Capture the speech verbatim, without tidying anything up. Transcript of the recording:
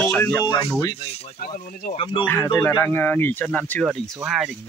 Trải nghiệm leo núi. À, đây là đang nghỉ chân ăn trưa đỉnh số hai, đỉnh.